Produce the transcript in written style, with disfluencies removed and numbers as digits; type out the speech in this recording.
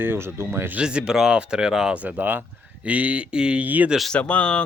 Вже думаєш, вже зібрав три рази, да? І їдеш все,